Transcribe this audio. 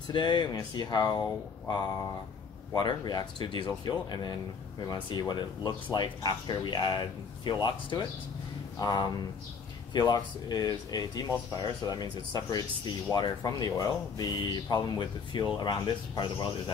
Today, I'm going to see how water reacts to diesel fuel, and then we want to see what it looks like after we add Fuelox to it. Fuelox is a demulsifier, so that means it separates the water from the oil. The problem with the fuel around this part of the world is